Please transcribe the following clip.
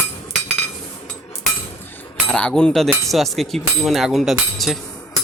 আর আগুনটা দেখছো আজকে কি পরিমাণে আগুনটা দিচ্ছে।